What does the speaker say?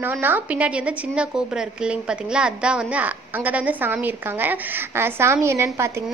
பின்னாடி வந்து சின்ன கோபுரம் இருக்கு இல்லைங்க பார்த்தீங்களா, அதுதான் வந்து அங்கே தான் வந்து சாமி இருக்காங்க. சாமி என்னன்னு பார்த்தீங்கன்னா.